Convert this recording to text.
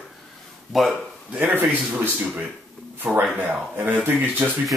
But the interface is really stupid for right now. And I think it's just because